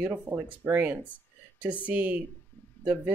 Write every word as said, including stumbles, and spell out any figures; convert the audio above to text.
Beautiful experience to see the.